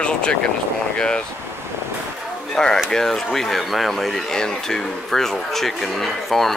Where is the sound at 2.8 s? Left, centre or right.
Centre.